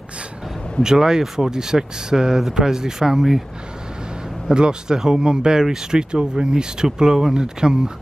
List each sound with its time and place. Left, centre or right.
0.8 s speech: right
4.6 s speech: right